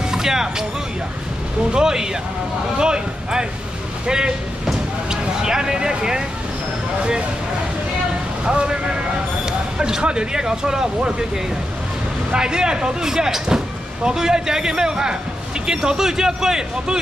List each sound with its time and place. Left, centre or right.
0.1 s speech: centre
1.7 s speech: centre
5.1 s speech: centre
8.5 s speech: right
9.5 s a sound: centre
10.0 s speech: right
12.3 s speech: centre